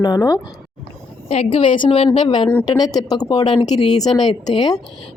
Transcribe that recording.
egg వేసిన వెంటనే వెంటనే తిప్పకపోవడానికి రీజన్ అయితే,